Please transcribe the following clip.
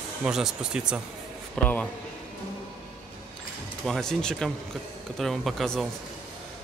Можно спуститься вправо к магазинчикам, которые я вам показывал.